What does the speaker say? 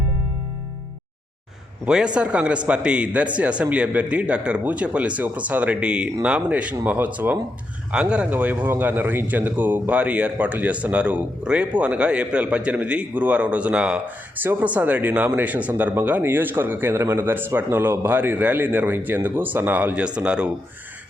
YSR Congress party Darsi assembly అభ్యర్థి doctor Boochepalli Sivaprasad Reddy nomination మహోత్సవం అంగరంగ వైభవంగా నిర్వహించేందుకు భారీ ఏర్పాట్లు చేస్తున్నారు. రేపు అనగా ఏప్రిల్ 18 గురువారం రోజున శివప్రసాద్ రెడ్డి నామినేషన్ సందర్భంగా నియోజకవర్గ కేంద్రమైన దర్శిపట్నంలో భారీ ర్యాలీ నిర్వహించేందుకు సన్నాహాలు చేస్తున్నారు.